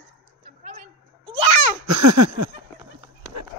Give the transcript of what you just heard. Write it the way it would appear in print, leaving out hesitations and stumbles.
I'm coming. Yeah!